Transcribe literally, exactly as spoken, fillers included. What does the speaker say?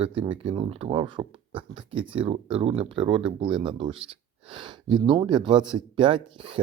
Перед тим, як він ультував, щоб такі ці руни природи були на дошці. Відновлює двадцять п'ять.